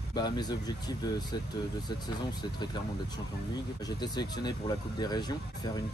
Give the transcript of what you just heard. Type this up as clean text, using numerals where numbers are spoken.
Mes objectifs de cette saison, c'est très clairement d'être champion de ligue. J'ai été sélectionné pour la Coupe des Régions, faire une